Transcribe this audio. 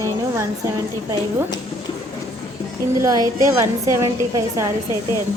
175. ఇందులో అయితే 175 శారీస్ అయితే.